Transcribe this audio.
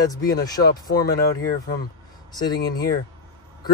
Being a shop foreman out here from sitting in here.